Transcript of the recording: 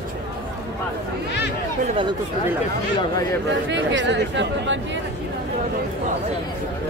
Quello vanno tutti di là.